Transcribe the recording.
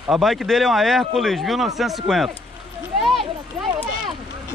A bike dele é uma Hércules 1950.